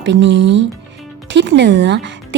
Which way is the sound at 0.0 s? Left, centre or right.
Right.